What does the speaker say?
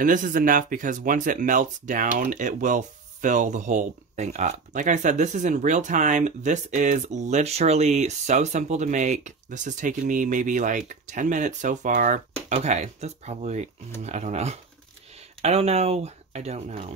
And this is enough because once it melts down, it will fill the whole thing up. Like I said, this is in real time. This is literally so simple to make. This has taken me maybe like 10 minutes so far. Okay, that's probably, I don't know. I don't know.